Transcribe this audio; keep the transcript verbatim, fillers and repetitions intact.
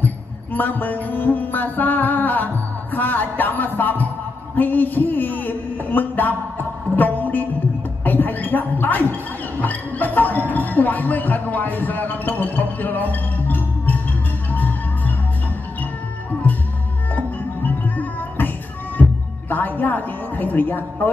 เมื่อมึงมาซา ข้าจะมาสับให้ชีพมึงดับจมดินไอ้ไทยสุริยะตาย ไปต้น ไหวไม่ทันไหวซะแล้วครับท่านผู้ชมที่เคารพ ตายยากจริงไอ้ไทยสุริยะ